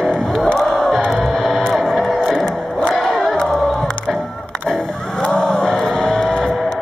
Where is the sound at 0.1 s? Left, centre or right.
Centre.